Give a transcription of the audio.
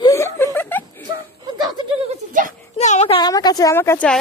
না, আমার কাছে, আমার কাছে।